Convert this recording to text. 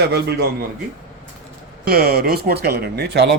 అవైలబుల్గా ఉంది మనకి. Rose quartz colour అండి, చాలా.